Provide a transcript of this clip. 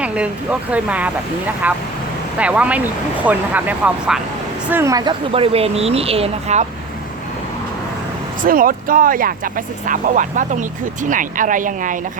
ห่งหนึ่งที่โอ๊ตเคยมาแบบนี้นะครับ แต่ว่าไม่มีผู้คนนะครับในความฝัน ซึ่งมันก็คือบริเวณนี้นี่เองนะครับ ซึ่งโอ๊ตก็อยากจะไปศึกษาประวัติว่าตรงนี้คือที่ไหนอะไรยังไงนะคะ